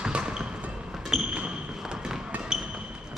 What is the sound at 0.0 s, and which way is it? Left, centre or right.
Basketball bounce, right.